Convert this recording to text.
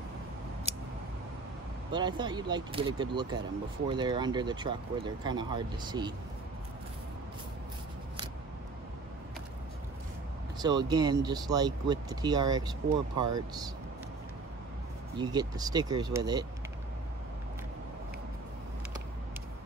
But I thought you'd like to get a good look at them before they're under the truck where they're kind of hard to see. So again, just like with the TRX4 parts, you get the stickers with it.